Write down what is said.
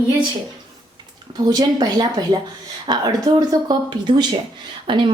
પીએ છે ભોજન પહેલાં પહેલાં આ અડધો અડધો કપ પીધું છે અને.